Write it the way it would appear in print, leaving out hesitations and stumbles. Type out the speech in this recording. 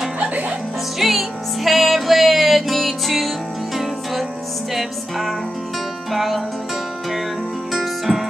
Streams have led me to your footsteps. I have followed and heard your song.